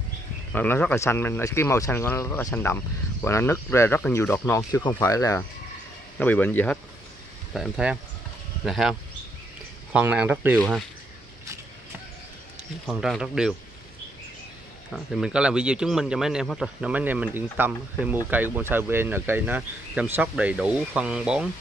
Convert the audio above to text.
Và nó rất là xanh, cái màu xanh của nó rất là xanh đậm và nó nứt ra rất là nhiều đọt non chứ không phải là nó bị bệnh gì hết. Tại em thấy không? Là thấy không? Phân nó ăn rất đều ha. Phân răng rất đều. Đó, thì mình có làm video chứng minh cho mấy anh em hết rồi, nên mấy anh em mình yên tâm khi mua cây của Bonsai VN là cây nó chăm sóc đầy đủ phân bón.